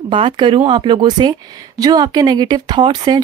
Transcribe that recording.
बात करूं आप लोगों से, जो आपके नेगेटिव थॉट्स हैं।